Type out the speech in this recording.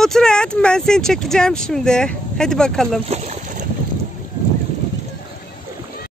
Otur hayatım, ben seni çekeceğim şimdi. Hadi bakalım.